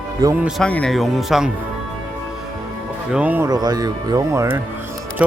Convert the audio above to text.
용상이네, 용상. 용으로 가지고 용을.